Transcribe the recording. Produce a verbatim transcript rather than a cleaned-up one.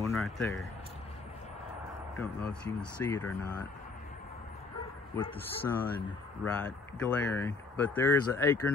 One right there. Don't know if you can see it or not with the sun right glaring, but there is an acre.